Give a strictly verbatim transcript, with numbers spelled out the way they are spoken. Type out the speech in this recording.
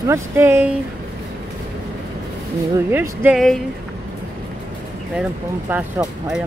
Christmas Day, New Year's Day, meron pong pasok. Ayan.